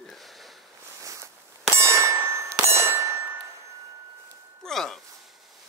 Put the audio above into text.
Bro.